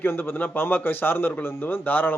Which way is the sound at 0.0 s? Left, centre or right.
Left.